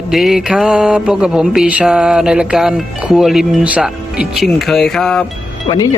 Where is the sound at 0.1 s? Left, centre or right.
Centre.